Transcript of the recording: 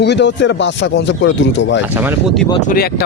সুবিধা হচ্ছে এর বাচ্চা কনসেপ্ট করে দ্রুত ভাই। আচ্ছা, মানে প্রতি বছরই একটা।